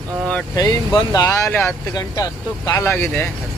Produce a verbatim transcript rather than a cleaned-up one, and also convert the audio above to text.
Time ಬಂದು ಆಗಲೇ ಹತ್ತು ಗಂಟೆ ಹತ್ತು ಕಾಲಾಗಿದೆ.